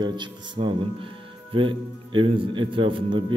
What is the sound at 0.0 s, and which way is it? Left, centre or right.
A man's voice, centre.